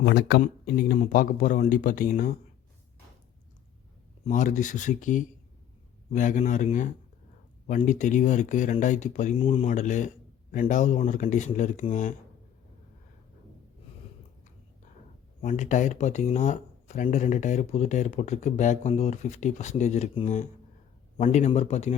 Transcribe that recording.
வணக்கம். இன்றைக்கி நம்ம பார்க்க போகிற வண்டி பார்த்திங்கன்னா மாருதி சுசுக்கி வேகனாருங்க. வண்டி தெளிவாக இருக்குது. 2013 மாடலு, ரெண்டாவது ஓனர் கண்டிஷனில் இருக்குங்க. வண்டி டயர் பார்த்தீங்கன்னா ஃப்ரண்ட்டு ரெண்டு டயர் புது டயர் போட்டிருக்கு. பேக் வந்து ஒரு 50% இருக்குங்க. வண்டி நம்பர் பார்த்தீங்கன்னா.